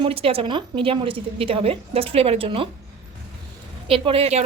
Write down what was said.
মরিচ দেওয়া যাবে না, মিডিয়াম মরিচ দিতে হবে জাস্ট ফ্লেভারের জন্য। এরপরে।